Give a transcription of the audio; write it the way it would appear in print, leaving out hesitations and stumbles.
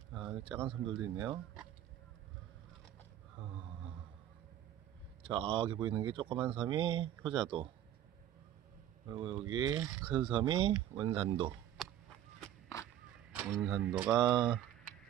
아, 작은 섬들도 있네요. 저기 보이는 게 조그만 섬이 효자도, 그리고 여기 큰 섬이 원산도. 원산도가.